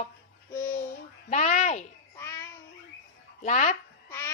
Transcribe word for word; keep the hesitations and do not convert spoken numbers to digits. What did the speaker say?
ดี ได้ กัน รัก